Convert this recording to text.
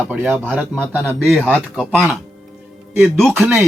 પડ્યા, ભારત માતાના બે હાથ કપાણા, એ દુઃખને.